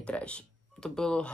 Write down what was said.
Trash. To byl